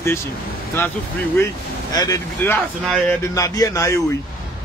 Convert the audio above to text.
Station tena so free. Wei ɛde glass na yɛde nadeɛ na ayɛ wei.